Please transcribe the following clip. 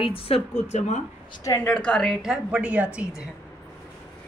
सब कुछ जमा स्टैंडर्ड का रेट है, बढ़िया चीज है।